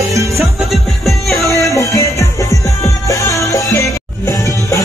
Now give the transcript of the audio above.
समझ में नहीं आवे मुके।